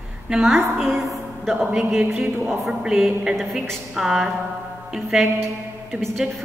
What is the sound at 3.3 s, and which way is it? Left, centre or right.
A woman's voice, centre.